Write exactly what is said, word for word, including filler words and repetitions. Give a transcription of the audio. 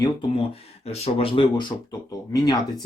Тому що важливо, щоб, тобто, міняти ці.